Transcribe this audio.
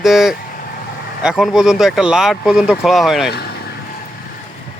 এখন পর্যন্ত একটা লাট পর্যন্ত খোলা হয় নাই।